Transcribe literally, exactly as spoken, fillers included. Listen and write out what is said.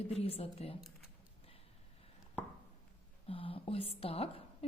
Відрізати ось так.